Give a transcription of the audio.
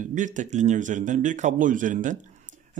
Bir tek linye üzerinden, bir kablo üzerinden.